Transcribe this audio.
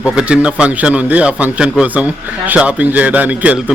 ఒక చిన్న ఫంక్షన్ ఉంది. ఆ ఫంక్షన్ కోసం షాపింగ్ చేయడానికి వెళ్తున్నాం.